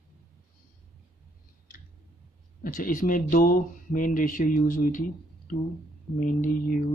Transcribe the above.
अच्छा, इसमें दो main ratio use हुई थी, to mainly.